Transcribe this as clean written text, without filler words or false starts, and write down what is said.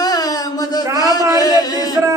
मज का मारले तिसरा?